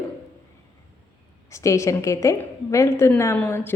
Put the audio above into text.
స్టేషన్కి అయితే వెళ్తున్నాము.